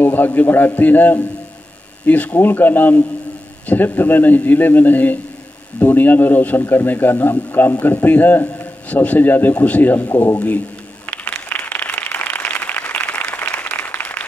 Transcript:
सौभाग्य बढ़ाती है। स्कूल का नाम क्षेत्र में नहीं, जिले में नहीं, दुनिया में रोशन करने का नाम काम करती है। सबसे ज़्यादा खुशी हमको होगी।